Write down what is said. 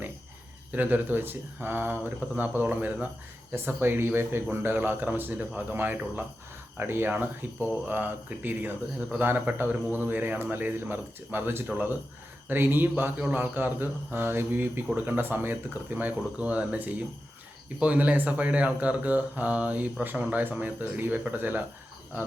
തിരുവനന്തപുരത്ത് വെച്ച് ഒരു 10-40ഓളം വരുന്ന SFI DYFI ഗുണ്ടകൾ ആക്രമിച്ചതിന്റെ ഭാഗമായിട്ടുള്ള അടിയാണ് ഇപ്പോൾ കിട്ടിയിരിക്കുന്നത്. ഇത് പ്രധാനപ്പെട്ട ഒരു 3 പേരെയാണ് നല്ല രീതിയിൽ മർദ്ദിച്ചിട്ടുള്ളത്. അന്നേരം ഇനിയും ബാക്കിയുള്ള ആൾക്കാർക്ക് ABVP കൊടുക്കേണ്ട സമയത്ത് കൃത്യമായി കൊടുക്കുക തന്നെ ചെയ്യും. ഇപ്പോൾ ഇന്നലെ SFIയുടെ ആൾക്കാർക്ക് ഈ പ്രശ്നമുണ്ടായ സമയത്ത് DYFIയുടെ ചില